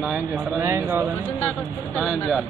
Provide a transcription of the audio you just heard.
న్యాయం చేస్తారా? న్యాయం కావాలని. న్యాయం చేయాలి.